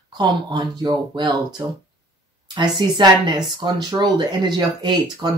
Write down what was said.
Come on your wealth. I see sadness, control, the energy of 8.